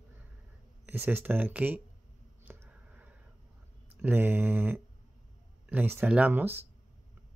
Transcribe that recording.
Es esta de aquí. La instalamos.